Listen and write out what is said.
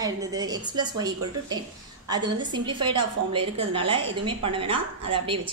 இருந்தது? X plus y equal to 10. அது வந்து சிம்பிளிஃபைடாக ஃபார்மில் இருக்கிறதுனால எதுவுமே பண்ண வேணாம், அதை அப்படியே வச்சு.